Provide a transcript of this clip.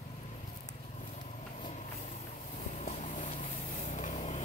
(no speech)